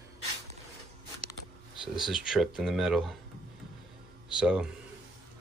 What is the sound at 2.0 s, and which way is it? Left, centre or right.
Speech, centre.